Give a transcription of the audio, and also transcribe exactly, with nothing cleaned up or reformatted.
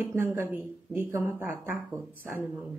Ng gabi, di ka matatakot sa anumang.